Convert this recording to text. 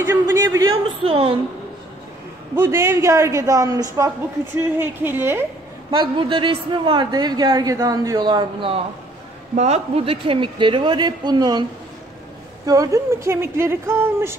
Bu ne biliyor musun? Bu dev gergedanmış. Bak bu küçüğü heykeli. Bak burada resmi var. Dev gergedan diyorlar buna. Bak burada kemikleri var hep bunun. Gördün mü, kemikleri kalmış.